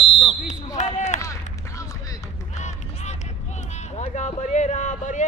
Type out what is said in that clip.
Raga, barriera, barriera.